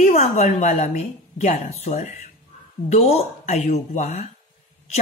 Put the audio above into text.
वर्णमाला में 11 स्वर, 2 अयोगवाह,